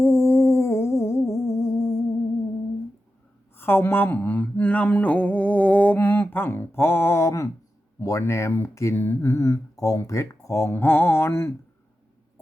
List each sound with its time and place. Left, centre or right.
0.0 s music: left
3.5 s a sound: left
7.9 s speech: left